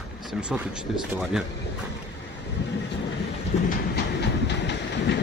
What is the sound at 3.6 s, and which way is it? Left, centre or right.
Train, left.